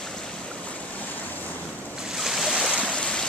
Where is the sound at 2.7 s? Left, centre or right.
Left.